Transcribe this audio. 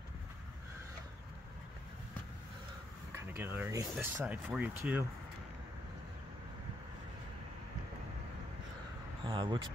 Kind of get underneath this side for you too. Looks